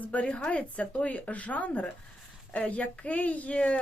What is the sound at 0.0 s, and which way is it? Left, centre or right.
A woman's voice, left.